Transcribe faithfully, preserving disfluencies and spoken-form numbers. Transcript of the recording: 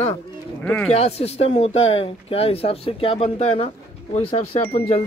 ना, तो क्या सिस्टम होता है, क्या हिसाब से क्या बनता है ना, वो हिसाब से अपन जल्दी।